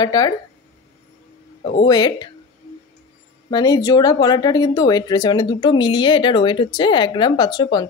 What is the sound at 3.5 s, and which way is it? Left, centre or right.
Speech, centre.